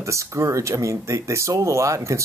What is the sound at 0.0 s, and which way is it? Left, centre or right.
Speech, right.